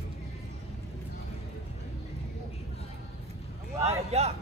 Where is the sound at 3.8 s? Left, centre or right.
Right.